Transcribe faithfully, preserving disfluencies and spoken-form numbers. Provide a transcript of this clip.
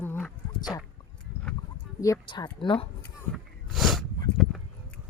ฉัตร เย็บฉัตรเนาะ